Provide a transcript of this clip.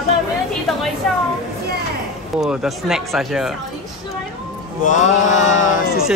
的，没问题，等我一下哦。 Oh, the snacks are here. 哇，谢谢。